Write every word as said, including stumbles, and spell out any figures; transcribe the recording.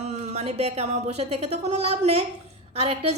মানে বেকামা বসে থেকে তো কোনো লাভ নেই। আর একটা।